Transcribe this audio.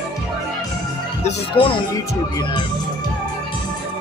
This is going on YouTube, you know.